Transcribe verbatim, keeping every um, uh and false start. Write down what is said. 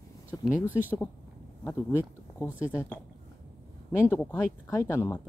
ちょっと目薬しとこう。あと上と抗生剤と。目んとこかい、かいたのまた。